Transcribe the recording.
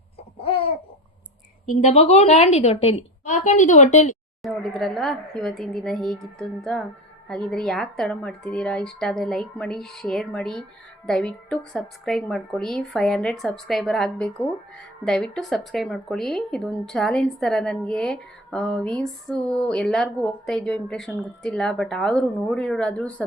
ಹಿಂಗೆ ದಬಾಕೊಂಡಿದ್ದು ಹೊಟ್ಟೆಲಿ ಹಾಕೊಂಡಿದ್ದು ಹೊಟ್ಟೆಲಿ. ನೋಡಿದ್ರಲ್ವ ಇವತ್ತಿನ ದಿನ ಹೇಗಿತ್ತು ಅಂತ? ಹಾಗಿದ್ರೆ ಯಾಕೆ ತಡ ಮಾಡ್ತಿದ್ದೀರಾ? ಇಷ್ಟ ಆದರೆ ಲೈಕ್ ಮಾಡಿ, ಶೇರ್ ಮಾಡಿ, ದಯವಿಟ್ಟು ಸಬ್ಸ್ಕ್ರೈಬ್ ಮಾಡ್ಕೊಳ್ಳಿ. 500 ಸಬ್ಸ್ಕ್ರೈಬರ್ ಆಗಬೇಕು, ದಯವಿಟ್ಟು ಸಬ್ಸ್ಕ್ರೈಬ್ ಮಾಡ್ಕೊಳ್ಳಿ. ಇದೊಂದು ಚಾಲೆಂಜ್ ಥರ ನನಗೆ. ವ್ಯೂಸು ಎಲ್ಲರಿಗೂ ಹೋಗ್ತಾ ಇದೆಯೋ ಇಂಪ್ರೆಷನ್ ಗೊತ್ತಿಲ್ಲ, ಬಟ್ ಆದರೂ ನೋಡಿರೋರಾದರೂ.